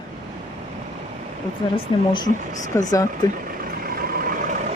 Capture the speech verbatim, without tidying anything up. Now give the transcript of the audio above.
От зараз не можу сказати.